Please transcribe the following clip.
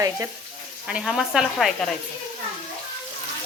करायच्यात आणि हा मसाला फ्राय करायचा.